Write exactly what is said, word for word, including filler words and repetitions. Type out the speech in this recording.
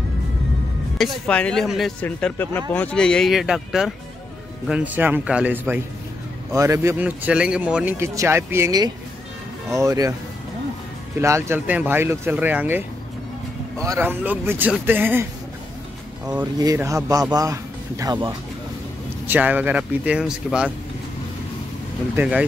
इस फाइनली हमने सेंटर पे अपना पहुंच गए। यही है डॉक्टर घनश्याम कॉलेज भाई। और अभी अपने चलेंगे, मॉर्निंग की चाय पियेंगे और फिलहाल चलते हैं। भाई लोग चल रहे हैं आगे और हम लोग भी चलते हैं। और ये रहा बाबा ढाबा, चाय वगैरह पीते हैं, उसके बाद मिलते हैं गाइस।